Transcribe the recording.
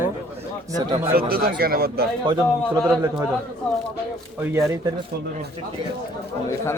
Set up. 14 জন কেন বদ্দা? কয়জন তুলে ধরে ফেলেছে? কয়জন ওই ইয়ারি তার 14 জন। এখানে।